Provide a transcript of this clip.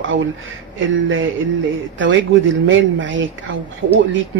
أو تواجد المال معاك أو حقوق ليك.